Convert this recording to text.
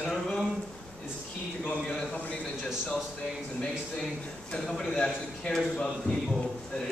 Of them is key to going beyond a company that just sells things and makes things to a company that actually cares about the people that it